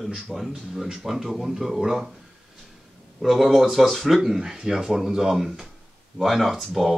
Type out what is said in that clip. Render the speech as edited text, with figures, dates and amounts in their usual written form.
Entspannt. Eine entspannte Runde, oder? Oder wollen wir uns was pflücken hier von unserem Weihnachtsbaum?